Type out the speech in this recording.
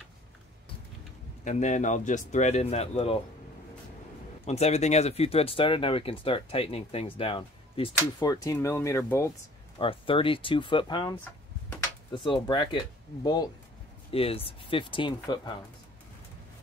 And then I'll just thread in that little. Once everything has a few threads started, now we can start tightening things down. These two 14 millimeter bolts are 32 foot-pounds. This little bracket bolt is 15 foot-pounds.